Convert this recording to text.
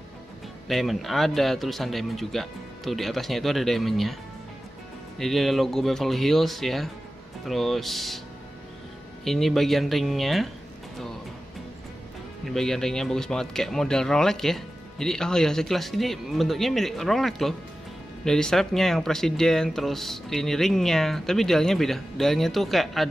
Diamond, ada tulisan diamond juga. Tuh di atasnya itu ada diamondnya. Jadi ada logo Beverly Hills ya. Terus ini bagian ringnya. Tuh. Ini bagian ringnya bagus banget, kayak model Rolex ya. Jadi oh ya, sekilas ini bentuknya mirip Rolex loh. Dari strapnya yang presiden, terus ini ringnya, tapi dialnya beda. Dialnya tuh kayak